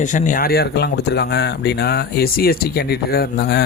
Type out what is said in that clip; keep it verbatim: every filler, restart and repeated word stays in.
யார் யாருக்கெல்லாம் கொடுத்துருக்காங்க அப்படின்னா, எஸ்சி எஸ்டி கேண்டிடேட்டாக இருந்தாங்க.